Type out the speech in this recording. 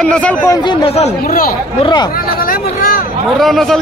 नस्ल कौन सी नस्ल? मुर्रा। मुर्रा नस्ल।